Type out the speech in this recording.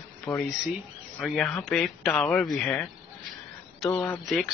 बड़ी सी और यहां पे एक टावर भी है। तो आप देख।